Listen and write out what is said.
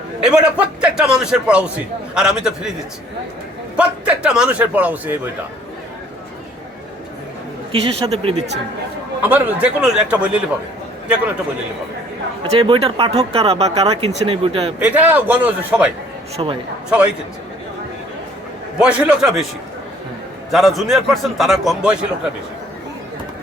এই বইটা প্রত্যেকটা মানুষের পড়া উচিত, আর আমি তো ফ্রি দিচ্ছি। প্রত্যেকটা মানুষের পড়া উচিত এই বইটা। কিসের সাথে ফ্রি দিচ্ছেন? আমার যে কোনো একটা বই নিলে পাবে, যে কোনো একটা বই নিলে পাবে। আচ্ছা, এই বইটার পাঠক কারা বা কারা কিনছেন এই বইটা? এটা গণ সবাই, সবাই সবাই কিনছে। বয়সী লোকরা বেশি, যারা জুনিয়র পার্সন তারা কম, বয়সী লোকরা বেশি।